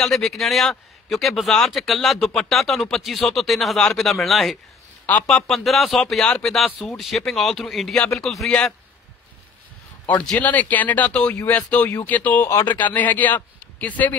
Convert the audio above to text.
چلدے وک جانے آ، کیونکہ بازار چ کلا دوپٹہ تہانوں 2500 توں 3000 روپے دا ملنا۔ ایہہ آپاں 1550 روپے دا suit, shipping all through India بالکل فری ہے۔ اور جنہاں نے کینیڈا توں، یو ایس توں، یو کے توں آرڈر کرنے ہیگے آ، کسے وی۔